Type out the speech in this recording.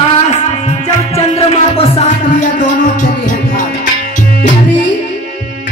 जब चंद्रमा को साथ लिया दोनों चले हैं घाट। यानी।